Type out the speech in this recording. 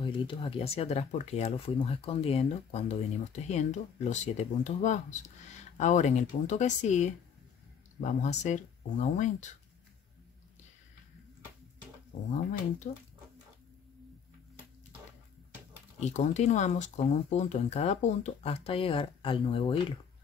Hilitos aquí hacia atrás porque ya los fuimos escondiendo cuando vinimos tejiendo los 7 puntos bajos. Ahora en el punto que sigue vamos a hacer un aumento. Un aumento. Y continuamos con un punto en cada punto hasta llegar al nuevo hilo.